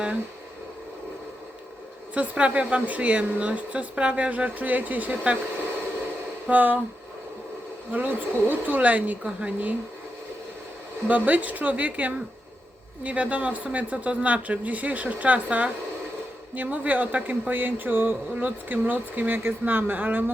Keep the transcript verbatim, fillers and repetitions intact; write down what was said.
Co sprawia Wam przyjemność, co sprawia, że czujecie się tak po ludzku utuleni, kochani. Bo być człowiekiem, nie wiadomo w sumie, co to znaczy. W dzisiejszych czasach, nie mówię o takim pojęciu ludzkim, ludzkim, jakie znamy, ale